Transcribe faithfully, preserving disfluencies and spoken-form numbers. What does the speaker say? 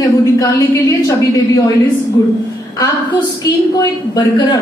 है वो निकालने के लिए Chubby Baby oil is good. आपको स्किन को एक बरकरार।